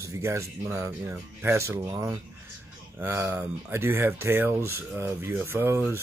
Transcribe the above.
If you guys want to, you know, pass it along. I do have tales of UFOs.